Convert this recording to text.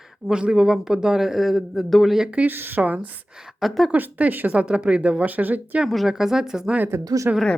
Можливо, вам подарить доля якийсь шанс, а також те, що завтра прийде в ваше життя, може оказатися, знаєте, дуже.